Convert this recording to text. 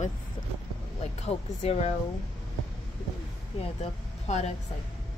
With like Coke Zero, you know, the products like.